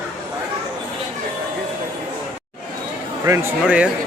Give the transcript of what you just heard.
Friends ನೋಡಿ.